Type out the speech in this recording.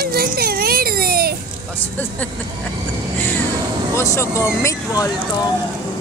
Duende verde. Pollo con meatball, con.